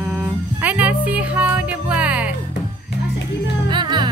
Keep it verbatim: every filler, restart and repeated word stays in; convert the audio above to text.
I nak see how dia buat. Asyik gila. Uh-uh.